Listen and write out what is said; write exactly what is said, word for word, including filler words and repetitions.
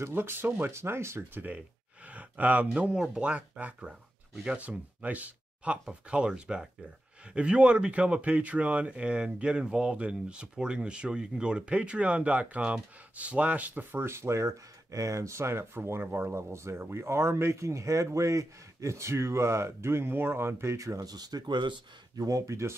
It looks so much nicer today. Um, no more black background. We got some nice pop of colors back there. If you want to become a Patreon and get involved in supporting the show, you can go to patreon dot com slash the first layer and sign up for one of our levels there. We are making headway into uh, doing more on Patreon, so stick with us. You won't be disappointed.